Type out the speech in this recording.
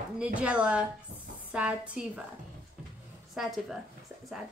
Nigella sativa. Sativa.